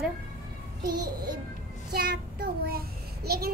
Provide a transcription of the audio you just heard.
चाक तो हुआ, लेकिन।